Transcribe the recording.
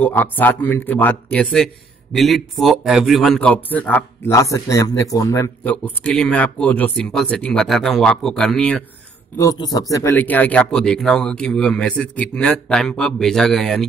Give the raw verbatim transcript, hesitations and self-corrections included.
तो आप सात मिनट के बाद कैसे delete for everyone का ऑप्शन आप ला सकते हैं अपने फ़ोन में। तो उसके लिए मैं आपको जो सिंपल सेटिंग बताता हूँ वो आपको करनी है। तो दोस्तों सबसे पहले क्या है कि आपको देखना होगा कि वह मैसेज कितने टाइम पर भेजा गया है, यानी।